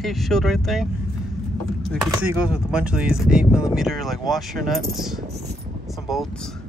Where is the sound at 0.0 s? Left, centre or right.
Centre.